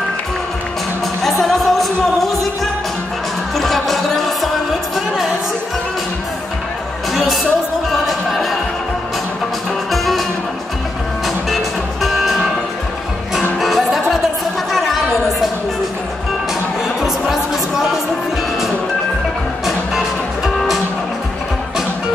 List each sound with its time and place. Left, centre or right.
1.4 s music: centre
7.9 s music: centre
9.8 s music: centre
11.2 s music: centre
13.6 s music: centre
14.7 s a sound: centre
17.0 s music: centre
19.6 s music: centre